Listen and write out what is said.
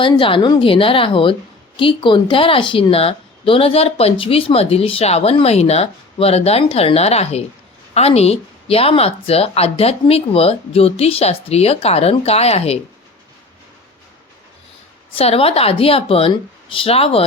आपण जाणून घेणार आहोत की कोणत्या राशींना 2025मधील श्रावण महिना वरदान ठरणार आहे आणि यामागचं आध्यात्मिक व ज्योतिषशास्त्रीय कारण काय आहे. सर्वात आधी आपण श्रावण.